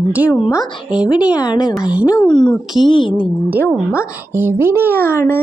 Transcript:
നിന്റെ ഉമ്മ എവിടെയാണ്? ഐന ഉമ്മുക്കി, നിന്റെ ഉമ്മ എവിടെയാണ്?